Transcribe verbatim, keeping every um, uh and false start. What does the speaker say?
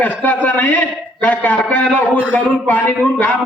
कष्टाचा नाही का? कारखान्याला ऊस घालून, पाणी देऊन, घाम.